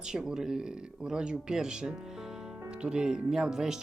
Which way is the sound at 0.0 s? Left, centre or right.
Centre.